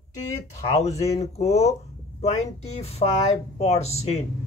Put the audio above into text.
50,000को 25%।